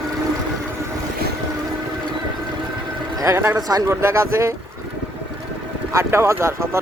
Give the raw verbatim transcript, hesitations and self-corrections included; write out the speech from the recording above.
এখানে একটা সাইনবোর্ড দেখা আছে, আড্ডা বাজার সদর।